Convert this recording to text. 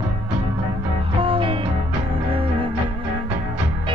Hold my hand.